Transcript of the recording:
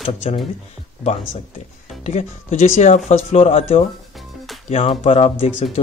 Structure में भी बांध सकते हैं, ठीक है। तो जैसे आप फर्स्ट फ्लोर आते हो, यहाँ पर आप देख सकते हो।